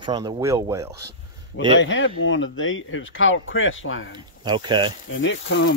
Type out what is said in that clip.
From the wheel wells. Well, they had one of these. It was called Crestline. Okay. And it come